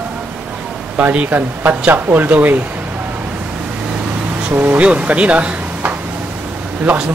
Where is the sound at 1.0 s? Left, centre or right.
Right.